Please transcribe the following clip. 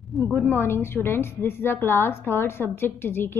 Good morning students, this is a class third subject GK.